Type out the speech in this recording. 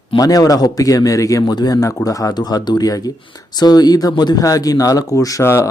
ಮನೆಯವರ ಒಪ್ಪಿಗೆಯ ಮೇರೆಗೆ ಮದುವೆಯನ್ನ ಕೂಡ ಆದ್ರು ಅದ್ದೂರಿಯಾಗಿ. ಸೊ ಇದು ಮದುವೆ ಆಗಿ 4 ವರ್ಷ.